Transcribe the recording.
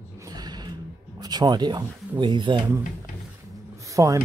I've tried it with fine